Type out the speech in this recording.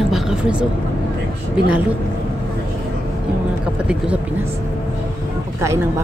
Baka, friends, oh. Binalot. Yung mga kapatid ko sa Pinas. Pagkain ng baka.